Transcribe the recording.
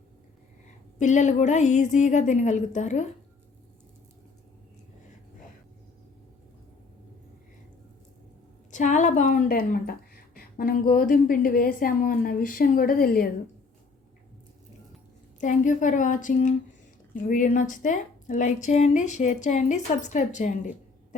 పిల్లలు కూడా ఈజీగా తినగలుగుతారు. చాలా బాగుంటాయి అన్నమాట. మనం గోధుమ పిండి వేసాము అన్న విషయం కూడా తెలియదు. Thank you for watching. Video నచ్చితే లైక్ చేయండి, షేర్ చేయండి, సబ్స్క్రైబ్ చేయండి.